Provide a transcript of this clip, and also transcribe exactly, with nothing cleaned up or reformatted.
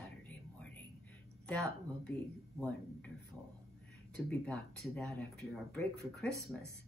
Saturday morning. That will be wonderful to be back to that after our break for Christmas.